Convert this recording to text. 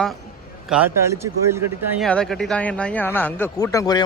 காட்டை அழிச்சு கோயில் கட்டிட்டாங்க, அதை கட்டிட்டாங்க, ஆனால் அங்கே கூட்டம் குறைய.